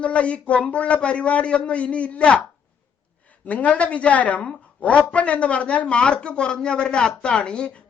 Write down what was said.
എന്നുള്ള ഈ കൊമ്പുള്ള പരിപാടിയൊന്നും ഇനിയില്ല. നിങ്ങളുടെ വിചാരം ഓപ്പൺ എന്ന് പറഞ്ഞാൽ മാർക്ക് കുറഞ്ഞവരുടെ അത്താണി.